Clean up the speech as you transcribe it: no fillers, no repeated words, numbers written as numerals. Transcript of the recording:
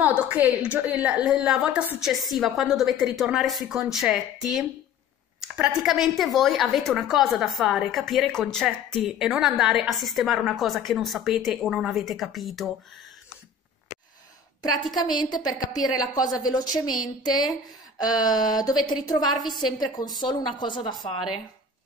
Modo che la volta successiva, quando dovete ritornare sui concetti, praticamente voi avete una cosa da fare, capire i concetti e non andare a sistemare una cosa che non sapete o non avete capito. Praticamente per capire la cosa velocemente, dovete ritrovarvi sempre con solo una cosa da fare.